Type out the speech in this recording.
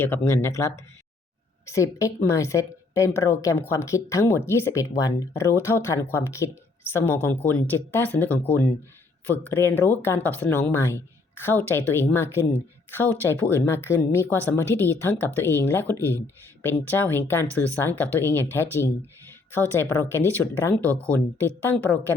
กี่ยวกับเงินนะครับ 10x Mindset เป็นโปรแกรมความคิดทั้งหมด 21 วัน รู้เท่าทันความคิด สมองของคุณ จิตใต้สำนึกของคุณ ฝึกเรียนรู้การตอบสนองใหม่ เข้าใจตัวเองมากขึ้น เข้าใจผู้อื่นมากขึ้น มีความสัมพันธ์ที่ดีทั้งกับตัวเองและคนอื่น เป็นเจ้าแห่งการสื่อสารกับตัวเองอย่างแท้จริง เข้าใจโปรแกรมที่ฉุดรั้งตัวคุณ ติดตั้งโปรแกรม